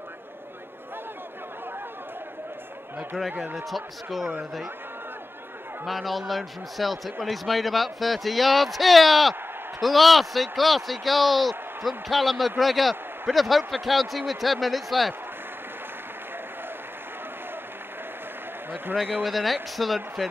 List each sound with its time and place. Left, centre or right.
3.2 s speech: centre
5.9 s speech: centre
19.2 s speech: centre